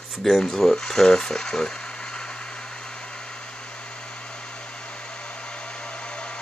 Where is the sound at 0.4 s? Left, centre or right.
Centre.